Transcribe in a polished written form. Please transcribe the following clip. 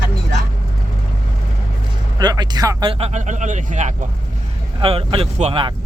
คันนี้ละ เอารถลากบ่ เอารถพ่วงลาก